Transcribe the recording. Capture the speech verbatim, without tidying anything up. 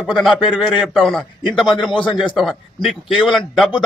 లేకపోతే నా పేరు వేరే చెప్తా ఉన్నా. ఇంతమందిని మోసం చేస్తావా? నీకు కేవలం డబ్బు.